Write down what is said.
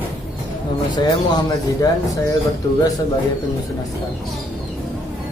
Nama saya Muhammad Zidan, saya bertugas sebagai penyusun naskah.